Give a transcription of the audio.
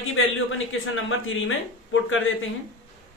की वैल्यू अपन equation number 3 में put कर देते हैं।